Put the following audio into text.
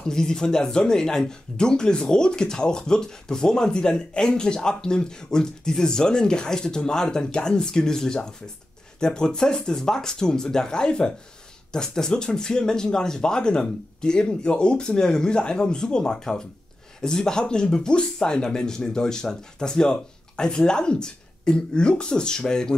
Wie sie von der Sonne in ein dunkles Rot getaucht wird, bevor man sie dann endlich abnimmt und diese sonnengereifte Tomate dann ganz genüsslich aufisst. Der Prozess des Wachstums und der Reife, das wird von vielen Menschen gar nicht wahrgenommen, die eben ihr Obst und ihr Gemüse einfach im Supermarkt kaufen. Es ist überhaupt nicht im Bewusstsein der Menschen in Deutschland, dass wir als Land im Luxus schwelgen.